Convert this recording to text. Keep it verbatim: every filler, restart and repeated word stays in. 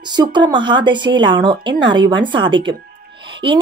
ശുക്രമഹാദശയിലാണോ എന്നറിയുവാൻ സാധിക്കും. ഇനി.